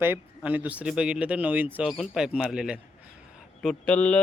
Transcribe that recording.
Pipe आणि दुसरी बघितलं तर 9 इंच आपण पाईप मारलेले आहे टोटल.